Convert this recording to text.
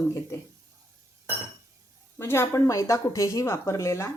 घेते. म्हणजे आपण मैदा कुठेही वापरलेला.